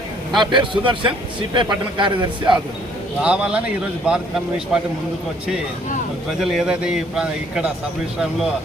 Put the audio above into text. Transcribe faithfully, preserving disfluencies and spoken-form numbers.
నా పేరు సుదర్శన్, సిపిఐ పట్టణ కార్యదర్శి, ఆదోని. రావాలని ఈరోజు భారత కమ్యూనిస్ట్ పార్టీ ముందుకు వచ్చి ప్రజలు ఏదైతే ఈ ప్రా- ఇక్కడ సబ్ రిజిస్ట్రార్లో.